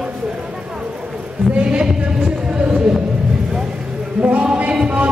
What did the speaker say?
Zeynep Gökçe Kılcı, Muhammed.